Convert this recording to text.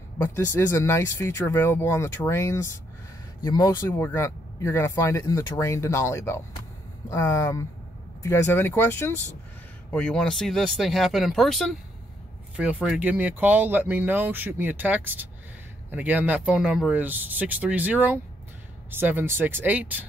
But this is a nice feature available on the Terrains. You mostly you're going to find it in the Terrain Denali, though. If you guys have any questions or you want to see this thing happen in person, feel free to give me a call, let me know, shoot me a text. And again, that phone number is 630-768.